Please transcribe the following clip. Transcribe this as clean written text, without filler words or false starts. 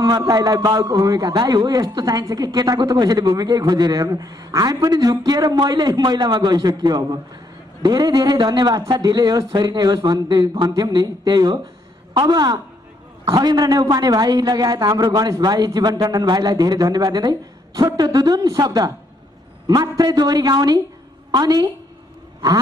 दाईलाई बाउको भूमिका दाई हो यस्तो चाहिन्छ कि केटाको त कसैले भूमिकै खोजेर हेर्नु, हामी पनि झुक्किएर महिलामा गइसक्यो। अब धेरै धेरै धन्यवाद छ, ढिलै होस् छोरी नै होस् भन्थ्यौँ नि, त्यही हो। अब खगेन्द्र नेउपाने भाइ लगायत हाम्रो गणेश भाइ, जीवन टन्डन भाइलाई धेरै धन्यवाद दिँदै छोटो दुदुन शब्द मात्रै दोहोरी गाउने अनि।